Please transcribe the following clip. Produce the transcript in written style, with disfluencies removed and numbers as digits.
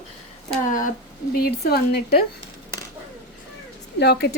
Beads വന്നിട്ട് locket.